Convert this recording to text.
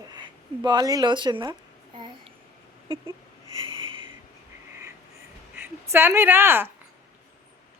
Bali lotion. శాన్విరా.